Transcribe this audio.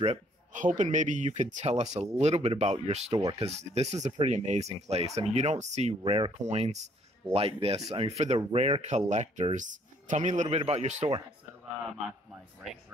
Hoping maybe you could tell us a little bit about your store, because this is a pretty amazing place. I mean, you don't see rare coins like this. I mean, for the rare collectors, tell me a little bit about your store. So my great